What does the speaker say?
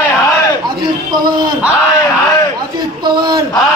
Ajit Pawar, Ajit Pawar.